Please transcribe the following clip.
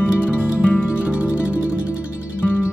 (no speech)